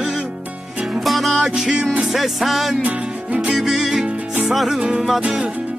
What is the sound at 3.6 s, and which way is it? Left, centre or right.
Music, centre.